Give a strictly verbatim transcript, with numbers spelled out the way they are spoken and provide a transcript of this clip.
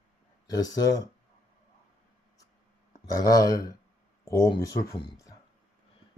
나갈 고미술품입니다.